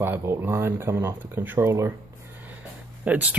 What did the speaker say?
5-volt line coming off the controller. It's